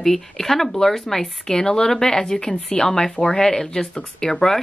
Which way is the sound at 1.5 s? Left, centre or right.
Left.